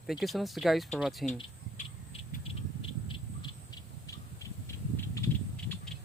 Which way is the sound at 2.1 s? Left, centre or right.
Left.